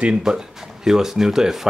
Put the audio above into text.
But he was neutered at 5.